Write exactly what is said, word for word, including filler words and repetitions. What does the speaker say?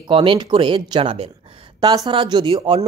Comment করে জানাবেন। তাছাড়া যদি অন্য